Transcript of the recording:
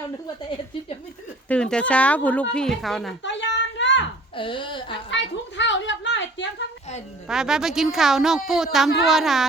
นึกว่าแต่เอ็ดที่ยังไม่ตื่น ตื่นแต่เช้าผู้ลูกพี่เขาน่ะ ตัวอย่างเด้อ เออ ใส่ถุงเท้าเรียบร้อยเตรียมทั้ง ไปไปไปกินข้าวน้องปูตำทั่วทา